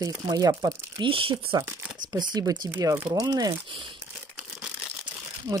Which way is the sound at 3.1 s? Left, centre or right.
Right.